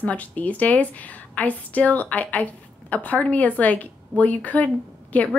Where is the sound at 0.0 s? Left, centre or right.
Left.